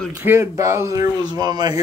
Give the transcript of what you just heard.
As a kid, Bowser was one of my heroes.